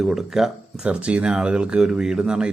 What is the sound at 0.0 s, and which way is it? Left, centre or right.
Speech, centre.